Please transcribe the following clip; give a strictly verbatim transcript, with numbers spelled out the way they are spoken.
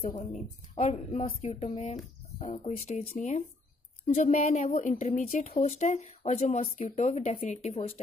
और मॉस्क्यूटो में कोई स्टेज नहीं है। जो मैन है वो इंटरमीडिएट होस्ट है और जो मॉस्क्यूटो वो डेफिनेटिव होस्ट है।